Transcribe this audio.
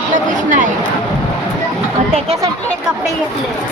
कृष्ण आहे, मग त्याच्यासाठी हे कपडे घेतले.